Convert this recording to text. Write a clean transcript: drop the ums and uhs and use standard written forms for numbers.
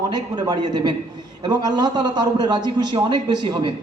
অনেক গুণে বাড়িয়ে দেবেন এবং আল্লাহ তাআলা তার উপরে রাজি খুশি অনেক বেশি হবেন।